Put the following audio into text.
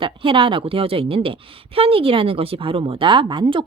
해라 라고 되어져 있는데 편익이라는 것이 바로 뭐다? 만족.